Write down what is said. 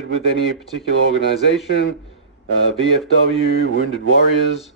With any particular organization, VFW, Wounded Warriors?